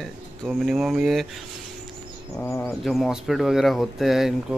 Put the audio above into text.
तो मिनिमम ये जो मॉसफेट वगैरह होते हैं इनको।